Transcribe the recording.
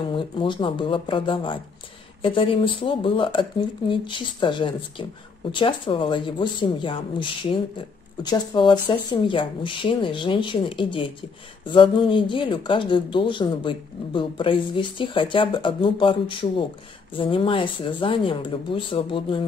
можно было продавать. Это ремесло было отнюдь не чисто женским. Участвовала его семья, участвовала вся семья, мужчины, женщины и дети. За одну неделю каждый должен был произвести хотя бы одну пару чулок, занимаясь вязанием в любую свободную.